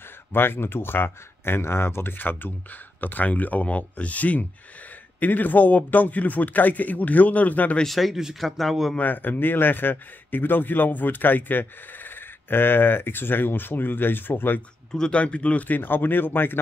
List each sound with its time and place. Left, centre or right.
0.3 s speech: left
7.8 s speech: centre
9.0 s speech: left
14.9 s speech: centre
15.1 s speech: left